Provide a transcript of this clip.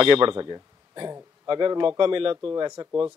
आगे बढ़ सके। अगर मौका मिला तो ऐसा कौन सा